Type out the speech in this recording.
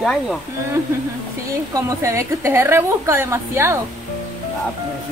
Años. Sí, como se ve que usted se rebusca demasiado. Ah, pues.